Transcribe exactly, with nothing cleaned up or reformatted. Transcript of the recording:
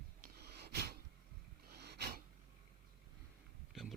Ben